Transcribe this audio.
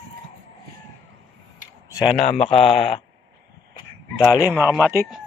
Sana makadali mga kamatik.